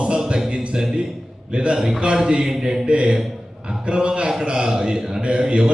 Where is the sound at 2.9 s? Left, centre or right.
Right.